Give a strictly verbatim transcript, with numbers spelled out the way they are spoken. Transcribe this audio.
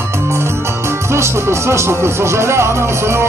Същото, същото, съжалявам, но се много.